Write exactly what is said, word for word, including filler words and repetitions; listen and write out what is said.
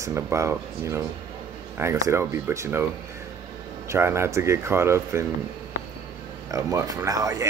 About, you know, I ain't gonna say don't be, but you know, try not to get caught up in a month from now. Yeah.